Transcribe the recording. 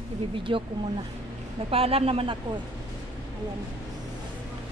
Ibibidyo ko muna. Nagpaalam naman ako. Ayan.